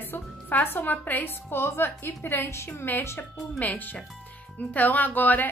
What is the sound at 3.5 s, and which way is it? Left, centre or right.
Speech, left.